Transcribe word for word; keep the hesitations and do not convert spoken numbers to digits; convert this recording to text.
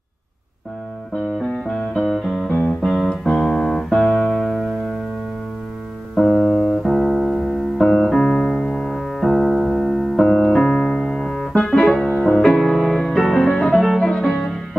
(no speech)